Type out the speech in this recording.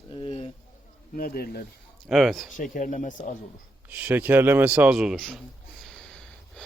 Ne derler? Evet. Şekerlemesi az olur. Şekerlemesi az olur.